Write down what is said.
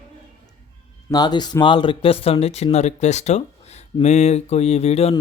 నాది small request అండి, చిన్న రిక్వెస్ట్. మీకు ఈ వీడియో.